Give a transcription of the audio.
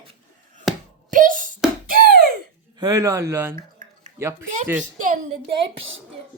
Pişti. Helal lan. Yapıştı. De pişti hem de de pişti.